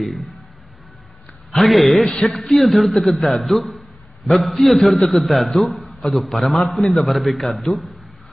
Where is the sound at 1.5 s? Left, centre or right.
Centre.